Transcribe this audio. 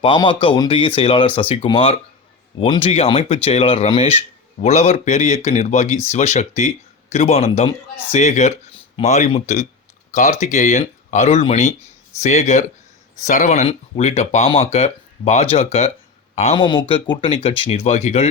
பாமக ஒன்றிய செயலாளர் சசிகுமார், ஒன்றிய அமைப்புச் செயலாளர் ரமேஷ், உழவர் பேரியக்க நிர்வாகி சிவசக்தி, கிருபானந்தம், சேகர், மாரிமுத்து, கார்த்திகேயன், அருள்மணி, சேகர், சரவணன் உள்ளிட்ட பாமக, பாஜக, அமமுக கூட்டணி கட்சி நிர்வாகிகள்.